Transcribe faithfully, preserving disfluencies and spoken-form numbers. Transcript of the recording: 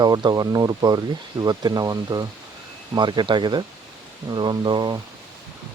ಸಾವಿರದ ಒಂದುನೂರು ರೂಪಾಯಿವರೆಗೆ ಇವತ್ತಿನ ಒಂದು ಮಾರ್ಕೆಟ್ ಆಗಿದೆ. ಒಂದು.